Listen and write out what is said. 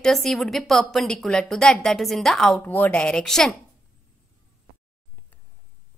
C would be perpendicular to that, that is in the outward direction.